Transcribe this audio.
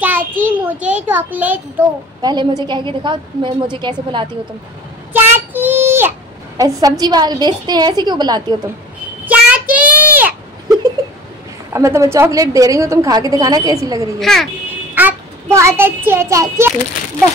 चाची मुझे चॉकलेट दो। पहले मुझे कह के दिखाओ, मैं मुझे कैसे बुलाती हो तुम? चाची। ऐसे सब्जी वाले बेचते हैं, ऐसे क्यों बुलाती हो तुम? चाची। अब मैं तुम्हें चॉकलेट दे रही हूँ, तुम खा के दिखाना कैसी लग रही है। हाँ, आप बहुत अच्छी हो चाची। दो।